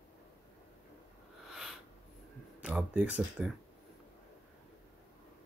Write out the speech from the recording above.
आप देख सकते हैं।